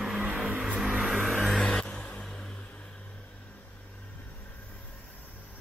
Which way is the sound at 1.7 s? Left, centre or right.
Centre.